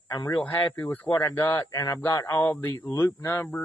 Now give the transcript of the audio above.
I'm real happy with what I got, and I've got all the loop numbers.